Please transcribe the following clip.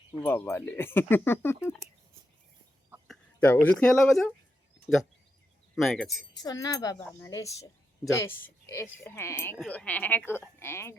বাবালে, যাও ওষুধ খেয়ে লাগো, যাও যা মায়ের কাছে। শোনা বাবা আমার, এসো। যা। এসো এসো, হ্যাঁ গো, হ্যাঁ গো, হ্যাঁ।